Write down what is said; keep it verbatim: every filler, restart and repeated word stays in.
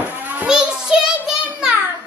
Monsieur.